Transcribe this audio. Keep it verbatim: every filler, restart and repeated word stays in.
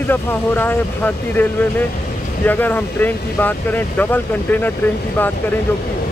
दफ़ा हो रहा है भारतीय रेलवे में कि अगर हम ट्रेन की बात करें, double container train की बात करें जो कि।